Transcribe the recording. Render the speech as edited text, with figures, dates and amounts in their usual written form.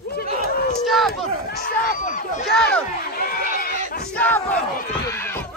Stop him! Stop him! Get him! Stop him!